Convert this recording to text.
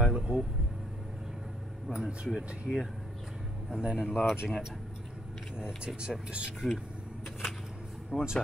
Eyelet hole running through it here, and then enlarging it to accept the screw. Once I